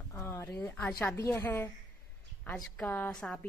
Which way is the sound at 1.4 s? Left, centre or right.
Left.